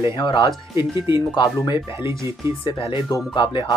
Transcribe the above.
हैं और आज इनकी 3 मुकाबलों में पहली जीत थी। इससे पहले 2 मुकाबले हार।